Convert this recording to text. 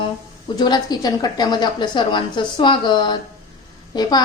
उज्ज्वलाच kitchen कट्ट्यामध्ये आपलं सर्वांचं स्वागत. हे पहा.